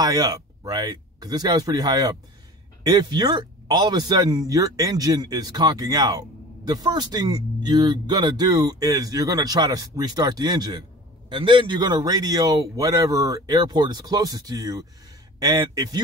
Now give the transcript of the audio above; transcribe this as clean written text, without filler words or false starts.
High up, right? Because this guy was pretty high up. If you're all of a sudden your engine is conking out, the first thing you're gonna do is you're gonna try to restart the engine. And then you're gonna radio whatever airport is closest to you. And if you